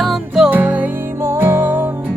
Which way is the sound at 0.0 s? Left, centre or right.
Centre.